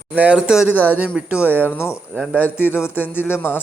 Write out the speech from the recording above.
നേരത്തെ ഒരു കാര്യം വിട്ടുപോയായിരുന്നു. 2025-ലെ.